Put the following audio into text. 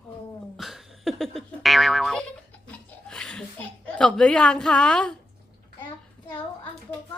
จบหรือยังคะ แล้วอาโกก็